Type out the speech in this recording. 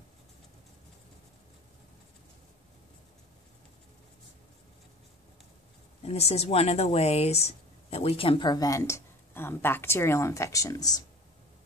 And this is one of the ways that we can prevent bacterial infections.